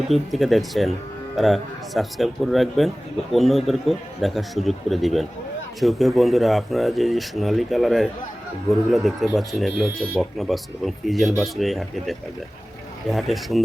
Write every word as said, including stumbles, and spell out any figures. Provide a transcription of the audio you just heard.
YouTube থেকে দেখছেন তারা সাবস্ক্রাইব করে রাখবেন ও অন্যদেরকেও দেখার সুযোগ করে দিবেন। সুপ্রিয় বন্ধুরা, আপনারা যে সোনালী কালারের গরুগুলো দেখতে পাচ্ছেন, এগুলো হচ্ছে বকনা বাছুর এবং ফ্রিজিয়ান বাছুর এই হাটে দেখা যায়। এই হাটে সুন্দর।